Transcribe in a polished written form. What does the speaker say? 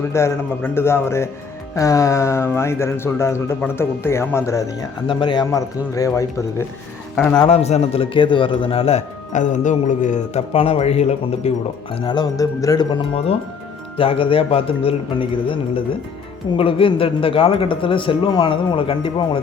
சொல்லிட்டாரு, நம்ம ஃப்ரெண்டு தான் அவர், வாங்கி தரேன்னு சொல்லிட்டாருன்னு சொல்லிட்டு பணத்தை கொடுத்து ஏமாந்துடாதீங்க. அந்த மாதிரி ஏமாறத்துக்கு நிறைய வாய்ப்பு இருக்குது. ஆனால் நாலாம் ஸ்தானத்தில் கேது வர்றதுனால அது வந்து உங்களுக்கு தப்பான வழிகளை கொண்டு போய் விடும். அதனால் வந்து முதலீடு பண்ணும்போதும் ஜாக்கிரதையாக பார்த்து முதலீடு பண்ணிக்கிறது நல்லது. உங்களுக்கு இந்த காலகட்டத்தில் செல்வமானது உங்களை கண்டிப்பாக உங்களை.